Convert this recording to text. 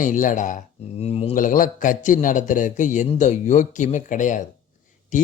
இல்லைடா. உங்களுக்கெல்லாம் கட்சி நடத்துறதுக்கு எந்த யோக்கியமே கிடையாது.